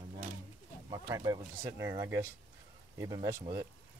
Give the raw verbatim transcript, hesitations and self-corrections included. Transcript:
And then my crankbait was just sitting there, and I guess he'd been messing with it.